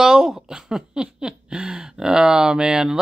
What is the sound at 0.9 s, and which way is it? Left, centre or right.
Speech, right.